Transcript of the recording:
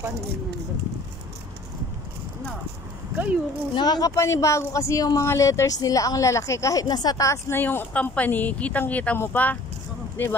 Paano yun nandun? Na, kayo. Nakakapanibago kasi yung mga letters nila ang lalaki. Kahit nasa taas na yung company, kitang-kita mo pa. 'Di ba?